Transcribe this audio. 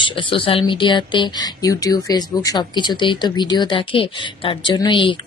Social মিডিয়াতে, YouTube, Facebook সব কিছুতেই তো ভিডিও দেখে, তার জন্য এই।